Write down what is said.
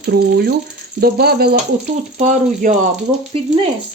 Каструлю, добавила отут пару яблук під низ.